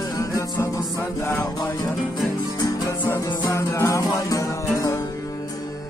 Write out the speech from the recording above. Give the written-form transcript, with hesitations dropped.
Ttaḍsan leɛwayed, ttaḍsan leɛwayed.